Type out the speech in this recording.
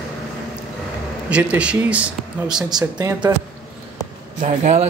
GTX 970 da Galaxy.